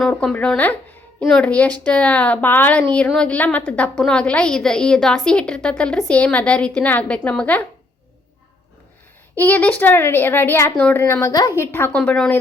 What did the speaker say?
ನೋಡ್ಕೊಂಬಿಡೋಣ. ನೋಡ್ರಿ, ಎಷ್ಟು ಭಾಳ ನೀರೂ ಆಗಿಲ್ಲ ಮತ್ತು ದಪ್ಪನೂ ಆಗಿಲ್ಲ. ಇದು ಈ ದೋಸೆ ಹಿಟ್ಟು ಇರ್ತೈತಲ್ರಿ, ಸೇಮ್ ಅದೇ ರೀತಿನೇ ಆಗ್ಬೇಕು ನಮಗೆ. ಈಗ ಇದಿಷ್ಟು ರೆಡಿ ಆಯ್ತು ನೋಡ್ರಿ ನಮಗೆ. ಹಿಟ್ಟು ಹಾಕೊಂಡ್ಬಿಡೋಣ.